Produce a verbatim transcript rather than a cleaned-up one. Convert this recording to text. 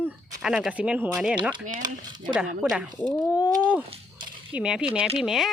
อันนั้นก็ซีเมนหัวเนี่ยเนาะ แม่น พูดอ่ะพูดอ่ะโอ้พี่แม่พี่แม่พี่แม่